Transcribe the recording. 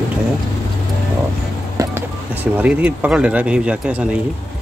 उठाया और ऐसे मारेंगे, देखिए पकड़ ले रहा है कहीं भी जाके, ऐसा नहीं है।